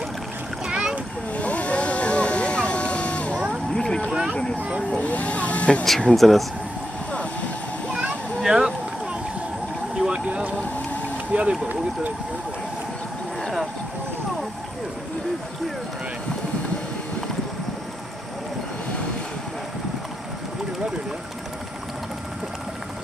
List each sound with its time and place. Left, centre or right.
0.7 s splash: centre
1.3 s vehicle: left
3.7 s a sound: centre
4.1 s a sound: centre
4.9 s vehicle: left
6.1 s speech: centre
8.4 s a sound: centre
9.9 s boat: right
11.3 s speech: centre